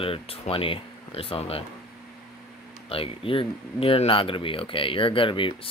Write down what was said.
20 or something. Like, you're not gonna be okay. You're gonna be